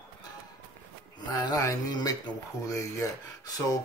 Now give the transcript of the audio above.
Man, I ain't even make no Kool-Aid yet. So.